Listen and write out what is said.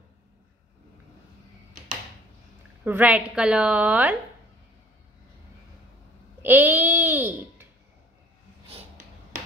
Red color, 8.